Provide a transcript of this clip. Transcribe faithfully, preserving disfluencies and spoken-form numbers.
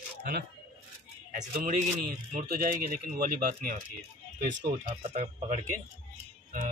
है ना। ऐसे तो मुड़ेगी नहीं है, मुड़ तो जाएगी लेकिन वो वाली बात नहीं होती है। तो इसको उठा पकड़ के।